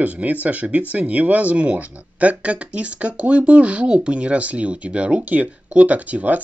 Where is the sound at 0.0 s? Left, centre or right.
Right.